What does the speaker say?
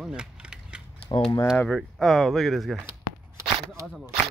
Oh, Maverick. Oh, look at this guy.